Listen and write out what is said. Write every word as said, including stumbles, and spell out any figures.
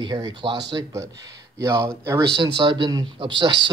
Harry Classic, but you know, ever since I've been obsessed